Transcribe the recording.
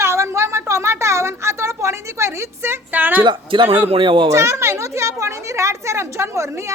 આવે ને મોંમાં ટમાટા આવે ને આ તો પાણીની કોઈ રીત છે? ચેલા ચેલા મહિને પાણી આવો હવે? 4 મહિનોથી આ પાણીની રાડ છે રમઝાન મોરની.